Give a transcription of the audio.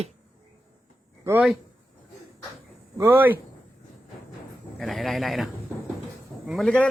Goy! Goy! Yan na, yan na, yan na, yan na. Bumalik ka na.